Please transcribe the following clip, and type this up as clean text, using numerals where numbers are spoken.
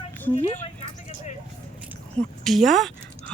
কি টিয়া?